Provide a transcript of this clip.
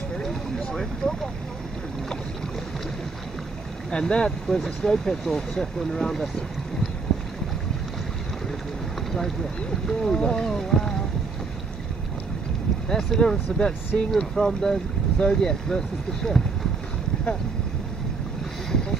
And that was a snow petrel circling around us. Right here. There we go. Oh, wow. That's the difference about seeing them from the Zodiac versus the ship.